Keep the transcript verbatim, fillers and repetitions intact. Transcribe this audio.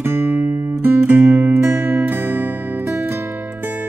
(no speech)